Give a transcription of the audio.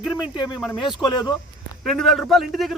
Agreement ఏమి మనం వేసుకోలేదు. 2000 రూపాయలు ఇంటి దగ్గర.